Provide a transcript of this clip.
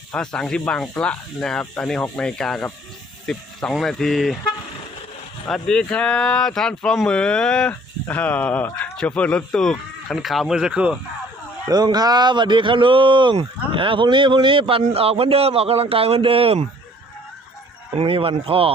พระสังที่บางพระนะครับ ตอนนี้6นาฬิกากับ12นาที สวัสดีครับท่านฟอร์มเหมือ โชเฟอร์รถตู้คันขาวเมื่อสักครู่ ลุงครับสวัสดีครับลุงพรุ่งนี้ปั่นออกเหมือนเดิมออกกำลังกายเหมือนเดิม พรุ่งนี้วันพ่อ